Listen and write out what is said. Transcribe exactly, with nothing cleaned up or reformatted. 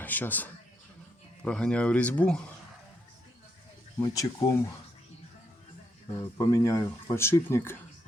Сейчас прогоняю резьбу мытчиком, э, поменяю подшипник.